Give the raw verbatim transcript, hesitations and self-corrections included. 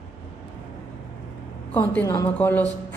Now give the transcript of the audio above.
Continuando con los